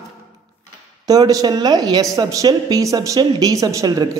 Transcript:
Third ஷெல்லில் S subshell, P subshell, D subshell இருக்குது.